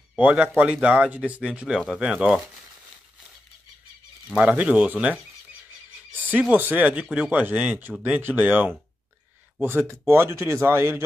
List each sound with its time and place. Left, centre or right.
0.2 s speech: centre
4.4 s speech: right
6.1 s frog: right
6.5 s speech: right
7.0 s speech: centre; by 9.9 s right
10.0 s speech: right